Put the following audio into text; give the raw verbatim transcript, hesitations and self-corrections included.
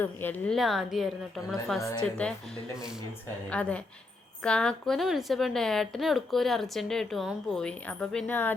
എല്ലാം ആദ്യമായിരുന്നു കേട്ടോ നമ്മൾ ഫസ്റ്റത്തെ. ഫുഡിന്റെ മെയിന്റെനൻസ്. അതെ, കാക്കുവിനെ വിളിച്ചപ്പോൾ ഏട്ടനെ എടുക്കും ഒരു അർജൻറ്റായിട്ട് ഓൻ പോയി. അപ്പോൾ പിന്നെ.